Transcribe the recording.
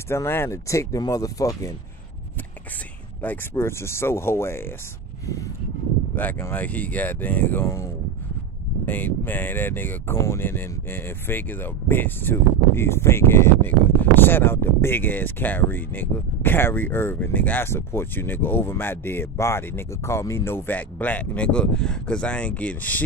In line to take the motherfucking vaccine. Like spiritual Soho ass. Acting like he got dang on. Ain't, man, that nigga cooning and fake as a bitch too. These fake ass niggas. Shout out to big ass Kyrie, nigga. Kyrie Irving, nigga. I support you, nigga, over my dead body, nigga. Call me Novak Black, nigga. Cause I ain't getting shit.